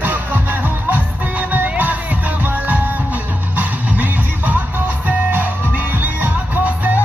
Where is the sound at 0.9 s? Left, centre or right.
Right.